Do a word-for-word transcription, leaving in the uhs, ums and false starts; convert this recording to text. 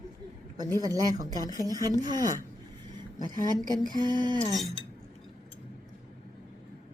วันนี้วันแรกของการแข่งขันค่ะ มาทานกันค่ะ